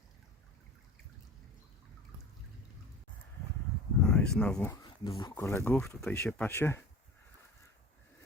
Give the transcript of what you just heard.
No i znowu dwóch kolegów tutaj się pasie.